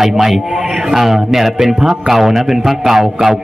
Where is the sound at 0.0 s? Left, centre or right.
Centre.